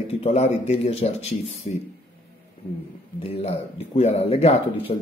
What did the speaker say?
Titolari degli esercizi di cui all'allegato, dice il